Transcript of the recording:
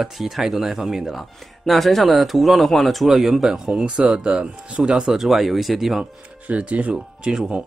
提太多那一方面的啦。那身上的涂装的话呢，除了原本红色的塑胶色之外，有一些地方是金属红。